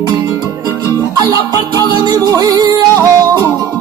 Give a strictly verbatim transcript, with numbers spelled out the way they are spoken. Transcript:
Ay, la puerta de mi bujío.